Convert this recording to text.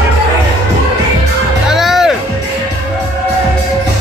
Dale.